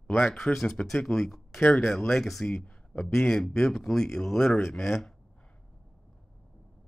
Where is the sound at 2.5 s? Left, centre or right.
Centre.